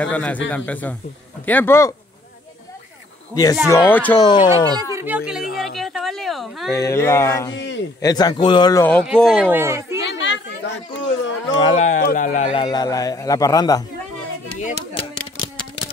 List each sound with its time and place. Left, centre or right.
0.0 s a man's voice: centre
3.6 s a man's voice: centre
4.9 s speech: centre
6.7 s a man's voice: centre
7.5 s a man's voice: left
8.0 s a man's voice: centre
9.5 s speech: centre
10.0 s chatter: left
11.6 s speech: left
12.6 s a man's voice: centre